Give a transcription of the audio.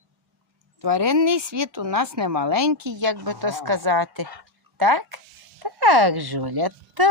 Тваринний світ у нас не маленький, як би то сказати. Так? Так, Жуля, так.